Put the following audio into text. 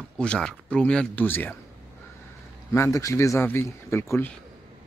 وجارك، premier deuxième. ما عندكش ال vis-à-vis بالكل.